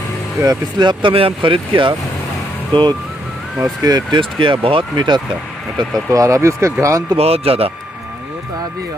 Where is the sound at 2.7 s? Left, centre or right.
Right.